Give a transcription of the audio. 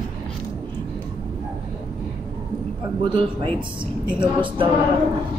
Pag boodle fights, inubos daw lahat.